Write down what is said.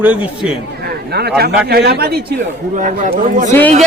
দিচ্ছেন আপনাকে। সেই যে।